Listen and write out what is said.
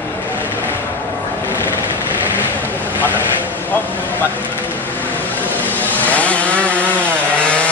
Oh,